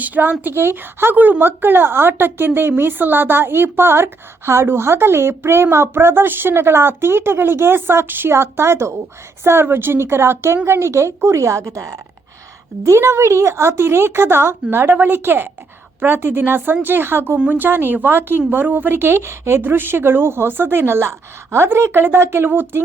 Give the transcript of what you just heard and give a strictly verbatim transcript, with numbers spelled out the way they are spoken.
ವಿಶ್ರಾಂತಿಗೆ ಹಾಗೂ ಮಕ್ಕಳ ಆಟಕ್ಕೆಂದೇ ಮೀಸಲಾದ ಈ ಪಾರ್ಕ್ ಹಾಡು ಹಗಲೇ ಪ್ರೇಮ ಪ್ರದರ್ಶನಗಳ ತೀಟೆಗಳಿಗೆ ಸಾಕ್ಷಿಯಾಗ್ತಾ ಇದ್ದು ಸಾರ್ವಜನಿಕರ ಕೆಂಗಣ್ಣಿಗೆ ಗುರಿಯಾಗಿದೆ. ದಿನವಿಡೀ ಅತಿರೇಕದ ನಡವಳಿಕೆ. ಪ್ರತಿದಿನ ಸಂಜೆ ಹಾಗೂ ಮುಂಜಾನೆ ವಾಕಿಂಗ್ ಬರುವವರಿಗೆ ಈ ದೃಶ್ಯಗಳು ಹೊಸದೇನಲ್ಲ. ಆದರೆ ಕಳೆದ ಕೆಲವು ತಿಂಗಳ.